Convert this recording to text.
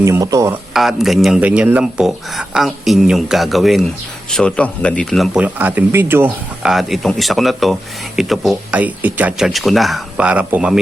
Inyong motor at ganyan-ganyan lang po ang inyong gagawin. So ito, ganito lang po yung ating video at itong isa ko na to, ito po ay i-charge ko na para po.